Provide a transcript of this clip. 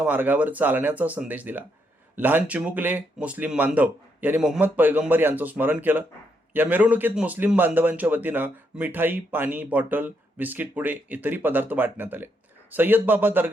मार्गावर चालण्याचा संदेश दिला. लहान चिमुकले मुस्लिम बांधव यांनी मोहम्मद पैगंबर यांचं स्मरण केलं. या मिरवणुकीत मुस्लिम बांधवांच्या वतीनं मिठाई, पाणी बॉटल, बिस्किट पुडे इतरही पदार्थ वाटण्यात आले. सय्यद बाबा दर्गा.